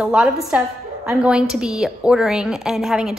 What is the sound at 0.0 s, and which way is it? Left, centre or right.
A woman's voice, centre.